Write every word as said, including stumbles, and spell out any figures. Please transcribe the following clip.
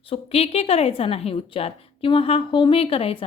So के के करायचा नाही उच्चार किंवा हा होमे करायचा.